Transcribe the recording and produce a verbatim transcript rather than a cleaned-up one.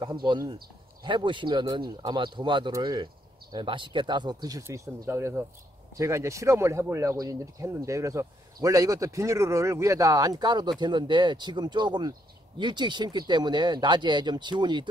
한번 해보시면은 아마 도마도를 맛있게 따서 드실 수 있습니다. 그래서 제가 이제 실험을 해보려고 이렇게 했는데, 그래서 원래 이것도 비닐을 위에다 안 깔아도 되는데 지금 조금 일찍 심기 때문에 낮에 좀 기온이